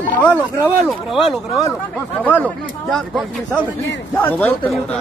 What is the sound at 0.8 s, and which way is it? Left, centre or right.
Speech, centre.